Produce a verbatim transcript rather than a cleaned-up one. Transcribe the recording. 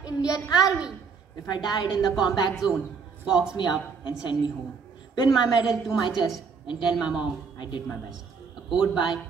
Indian Army. If I died in the combat zone, box me up and send me home. Pin my medal to my chest and tell my mom I did my best. A quote by